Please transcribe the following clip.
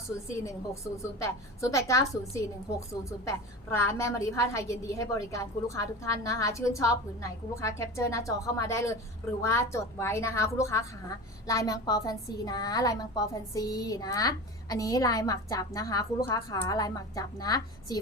0416008 0890416008 ร้านแม่มะลิผ้าไทยยินดีให้บริการคุณลูกค้าทุกท่านนะคะ ชื่นชอบผืนไหนคุณลูกค้า capture หน้าจอเข้ามาได้เลย หรือว่าจดไว้นะคะ คุณลูกค้าขาลายแมงปอแฟนซีนะลายแมงปอแฟนซีนะ อันนี้ลายหมักจับนะคะ คุณลูกค้าขาลายหมักจับนะสี